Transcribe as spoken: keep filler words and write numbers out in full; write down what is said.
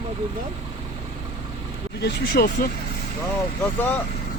Olmadığından. Bir geçmiş olsun. Sağ ol. Kaza.